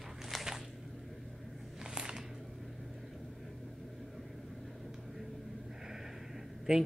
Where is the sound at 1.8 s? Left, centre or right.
Centre.